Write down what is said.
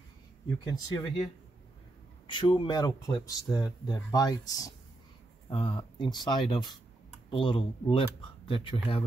You can see over here two metal clips that bites inside of a little lip that you have.